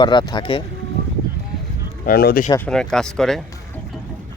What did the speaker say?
থাকে, নদী শাসনের কাজ করে।